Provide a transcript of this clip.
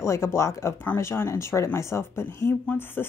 like a block of Parmesan and shred it myself, but he wants the